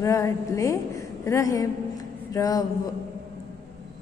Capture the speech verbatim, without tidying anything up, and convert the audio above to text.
ર એટલે રહે. ર.